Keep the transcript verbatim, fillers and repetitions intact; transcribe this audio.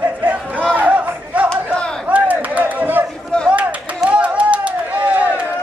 Nine. Nine. Keep it up.